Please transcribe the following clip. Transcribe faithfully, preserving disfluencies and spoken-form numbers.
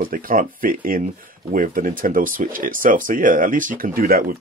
They can't fit in with the Nintendo Switch itself. So yeah, at least you can do that with